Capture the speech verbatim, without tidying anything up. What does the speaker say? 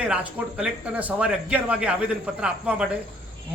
રાજકોટ કલેક્ટરને સવારે અગિયાર વાગે આવેદનપત્ર આપવા માટે.